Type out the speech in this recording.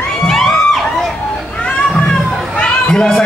Gila.